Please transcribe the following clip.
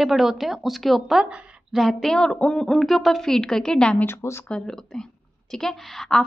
बड़े होते हैं उसके ऊपर रहते हैं और उनके ऊपर फीड करके डैमेज कोज कर रहे होते हैं, ठीक है।